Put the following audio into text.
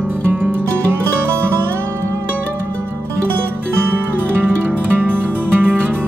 (no speech)